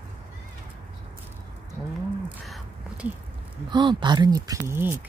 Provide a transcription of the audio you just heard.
오, 어디? 마른 잎이.